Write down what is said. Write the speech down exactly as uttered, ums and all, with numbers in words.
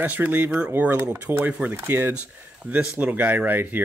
Stress reliever or a little toy for the kids. This little guy right here.